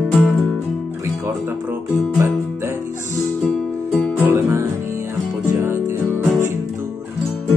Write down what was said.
Ricorda proprio Bette Davis, con le mani appoggiate alla cintura.